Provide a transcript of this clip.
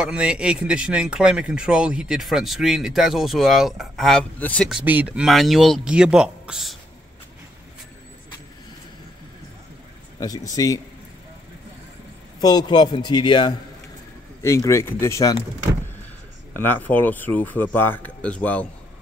Bottom there, air conditioning, climate control, heated front screen. It does also have the 6-speed manual gearbox. As you can see, full cloth interior in great condition, and that follows through for the back as well.